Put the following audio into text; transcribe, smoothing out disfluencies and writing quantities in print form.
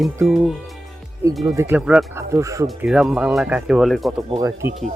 কিন্তু এগুলো দেখলে আপনার আদর্শ গ্রাম বাংলা কাকে বলে, কত প্রকার কি কি।